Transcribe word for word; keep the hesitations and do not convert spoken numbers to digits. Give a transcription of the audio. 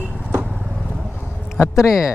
ಹತ್ರಿ.